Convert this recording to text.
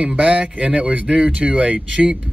Came back and it was due to a cheap